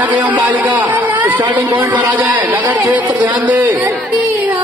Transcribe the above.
एवं बालिका starting point पर आ जाएं। नगर क्षेत्र ध्यान दे।